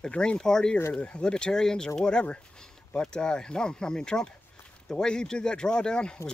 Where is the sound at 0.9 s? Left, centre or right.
Left.